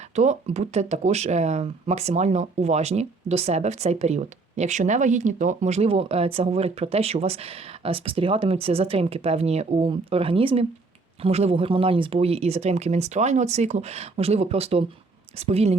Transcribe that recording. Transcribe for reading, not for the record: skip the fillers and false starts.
То будьте також максимально уважні до себе в цей період. Якщо не вагітні, то, можливо, це говорить про те, що у вас спостерігатимуться затримки певні у організмі, можливо, гормональні збої і затримки менструального циклу, можливо, просто сповільнення.